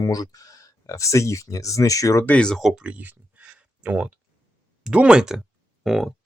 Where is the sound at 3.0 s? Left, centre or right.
Right.